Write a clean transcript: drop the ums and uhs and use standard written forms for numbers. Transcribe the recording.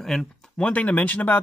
And one thing to mention about